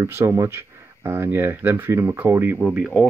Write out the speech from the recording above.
So much. And yeah, them feuding with Cody will be awesome.